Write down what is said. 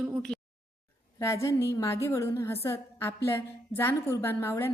उठले. राजांनी मागे वळून हसत आपल्या जानकुरबान मावळ्यांना.